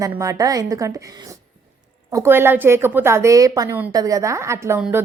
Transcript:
అనమాట. ఎందుకంటే ఒకవేళ అవి చేయకపోతే అదే పని ఉంటుంది కదా, అట్లా ఉండొద్దు.